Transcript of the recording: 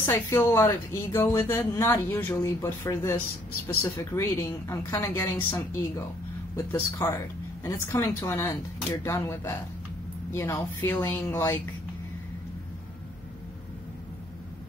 I feel a lot of ego with it. Not usually, but for this specific reading, I'm kind of getting some ego with this card. And it's coming to an end. You're done with that. You know, feeling like